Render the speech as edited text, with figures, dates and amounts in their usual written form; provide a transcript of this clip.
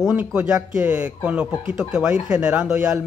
Único, ya que con lo poquito que va a ir generando ya al